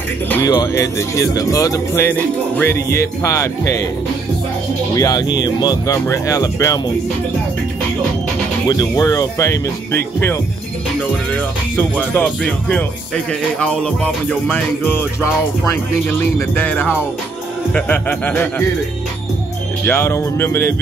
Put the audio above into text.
We are at the Is the Other Planet Ready Yet podcast. We out here in Montgomery, Alabama with the world famous Big Pimp. You know what it is. Superstar Big Pimp. AKA all up off in your main girl, draw, Frank Dingaling, the daddy hog. Let's get it. If y'all don't remember that